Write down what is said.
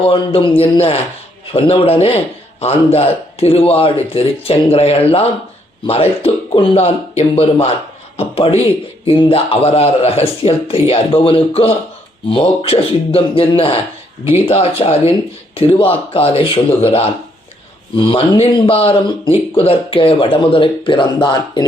வேண்டும் என்ன சொன்னவுடனே அந்த திருவாடி திருச்சங்கரையெல்லாம் மறைத்து கொண்டான் எம்பெருமான். அப்படி இந்த அவரார் ரகசியத்தை அறிபவனுக்கு மோட்ச சித்தம் என்ன கீதாச்சாரியன் திருவாக்காலே சொல்லுகிறான். மண்ணின் பாரம் நீக்குதற்கே வடமதுரை பிறந்தான்.